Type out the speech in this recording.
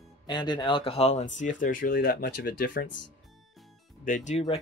and in alcohol and see if there's really that much of a difference. They do